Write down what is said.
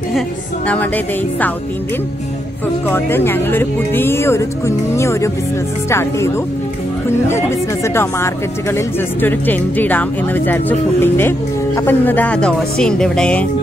നമ്മുടെ ഇതേ south Indian food court. ഞങ്ങളൊരു പുതിയൊരു കുഞ്ഞൊരു ബിസിനസ് സ്റ്റാർട്ട് ചെയ്തു. കുഞ്ഞൊരു ബിസിനസ് കേട്ടോ. മാർക്കറ്റുകളിൽ ജസ്റ്റ് ഒരു ടെന്റ് ഇടാം എന്ന് വിചാരിച്ചു ഫുഡിന്റെ. അപ്പൊ ഇന്നിതാ ദോശയുണ്ട് ഇവിടെ.